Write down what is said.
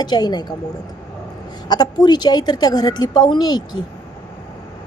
आई नाही का मोडत? आता पुरीची आई तर त्या घरातली पाहुणी आहे की.